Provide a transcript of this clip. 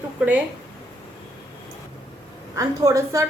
तुकडे आणि थोडंसं.